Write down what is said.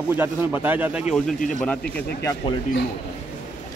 आपको जाते समय बताया जाता है कि ओरिजिनल चीज़ें बनाती कैसे, क्या क्वालिटी में होता है।